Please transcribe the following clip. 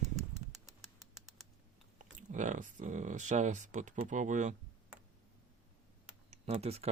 Зараз ще раз попробую. Натискаю.